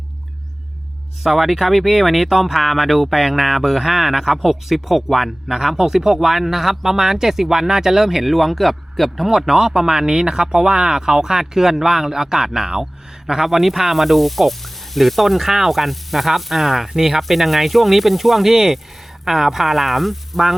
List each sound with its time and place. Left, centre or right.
1.2 s speech: centre
13.4 s sizzle: centre